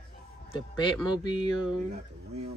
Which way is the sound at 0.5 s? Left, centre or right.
Centre.